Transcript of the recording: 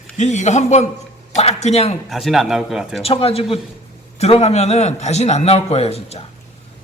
이거 한번 꽉 그냥 다시는 안 나올 것 같아요. 쳐가지고 들어가면은 다시는 안 나올 거예요, 진짜.